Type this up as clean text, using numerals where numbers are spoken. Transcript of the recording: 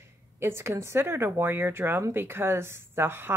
It's considered a warrior drum because the